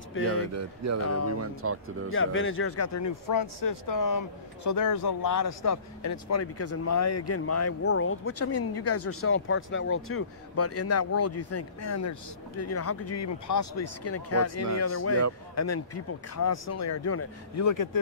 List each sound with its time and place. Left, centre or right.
0.5 s speech: right
1.0 s speech: left
1.4 s speech: right
2.1 s speech: left